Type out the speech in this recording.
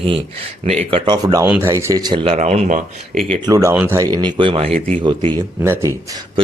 નહીં ને એ cut off down થાય છે છેલ્લા રાઉન્ડમાં, એ કેટલું ડાઉન થાય એની કોઈ માહિતી હોતી નથી. તો.